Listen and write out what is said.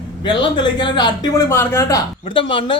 വെള്ളം തെളിയിക്കാൻ ഒരു അടിപൊളി മാർഗാട്ടാ. ഇവിടുത്തെ മണ്ണ്.